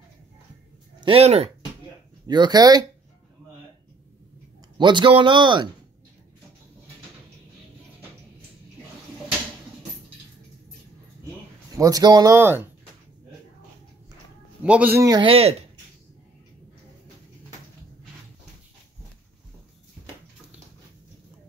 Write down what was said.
Henry, Yeah. You okay? I'm all right. What's going on? What's going on? What was in your head?